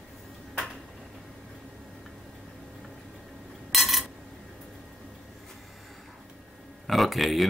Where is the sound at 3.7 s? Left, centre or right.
Centre.